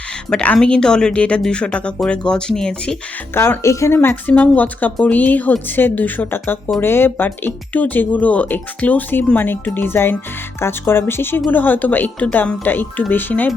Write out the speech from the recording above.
But আমি কিন্তু already এটা 200 টাকা করে গজ নিয়েছি, কারণ এখানে ম্যাক্সিমাম গজ কাপড়ই হচ্ছে 200 টাকা করে। বাট একটু যেগুলো এক্সক্লুসিভ, মানে একটু ডিজাইন কাজ করা বেশি, সেগুলো হয়তো বা একটু দামটা একটু বেশি নেয়।